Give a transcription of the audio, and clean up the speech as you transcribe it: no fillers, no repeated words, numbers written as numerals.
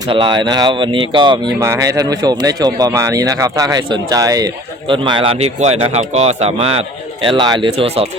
ทลายนะครับ วันนี้ก็มีมาให้ท่านผู้ชมได้ชมประมาณนี้นะครับ ถ้าใครสนใจต้นไม้ร้านพี่กล้วยนะครับ ก็สามารถ add ไลน์หรือโทรสอบถาม